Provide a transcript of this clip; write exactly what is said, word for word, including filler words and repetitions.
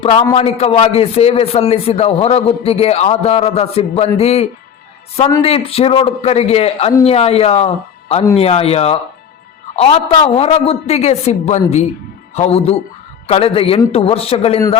ಪ್ರಾಮಾಣಿಕವಾಗಿ ಸೇವೆ ಸಲ್ಲಿಸಿದ ಹೊರಗುತ್ತಿಗೆ ಆಧಾರದ ಸಿಬ್ಬಂದಿ ಸಂದೀಪ್ ಶಿರೋಡ್ಕರ್ಗೆ ಅನ್ಯಾಯ, ಅನ್ಯಾಯ. ಆತ ಹೊರಗುತ್ತಿಗೆ ಸಿಬ್ಬಂದಿ ಹೌದು. ಕಳೆದ ಎಂಟು ವರ್ಷಗಳಿಂದ.